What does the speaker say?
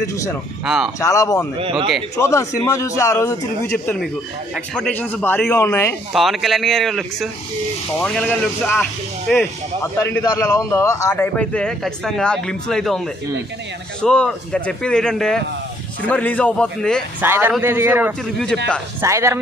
చూశాను, చాలా బాగుంది. ఓకే, చూద్దాం సినిమా చూసి ఆ రోజు వచ్చి రివ్యూ చెప్తాను మీకు. ఎక్స్పెక్టేషన్స్ భారీగా ఉన్నాయి. పవన్ కళ్యాణ్ గారి లుక్స్, పవన్ కళ్యాణ్ గారి లుక్స్ అత్తారింటి దారిలో ఎలా ఉందో ఆ టైప్ అయితే ఖచ్చితంగా గ్లిమ్స్ లో అయితే ఉంది. సో ఇంకా చెప్పేది ఏంటంటే సినిమా రిలీజ్ అవబోతుంది, సాయి ధరమ్ తేజ్ గారు వచ్చి రివ్యూ చెప్తా. సాయి ధరమ్.